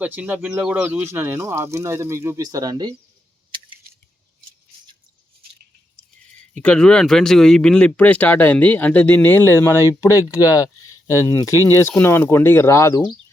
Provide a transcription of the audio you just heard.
ఒక చిన్న బిన్లో కూడా చూసిన నేను, ఆ బిన్ అయితే మీకు చూపిస్తారండి. ఇక్కడ చూడండి ఫ్రెండ్స్, ఈ బిన్లు ఇప్పుడే స్టార్ట్ అయింది. అంటే దీన్ని ఏం లేదు, మనం ఇప్పుడే క్లీన్ చేసుకున్నాం అనుకోండి, ఇక రాదు.